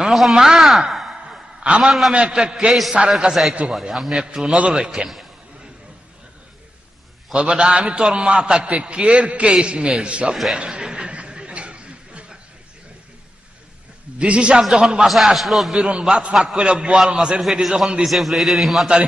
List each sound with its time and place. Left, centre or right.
0.1 s a sound: centre
1.8 s a man's voice: centre
7.3 s a man's voice: centre
10.3 s a man's voice: centre
10.6 s a sound: centre
14.1 s a man's voice: right
15.0 s a man's voice: centre
15.7 s a man's voice: right; by 18.9 s centre